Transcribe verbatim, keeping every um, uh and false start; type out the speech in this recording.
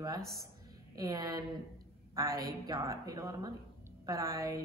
S, and I got paid a lot of money, but I